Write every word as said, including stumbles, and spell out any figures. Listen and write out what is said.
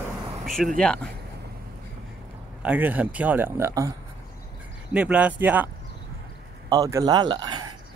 十字架还是很漂亮的啊。内布拉斯加，奥格拉拉。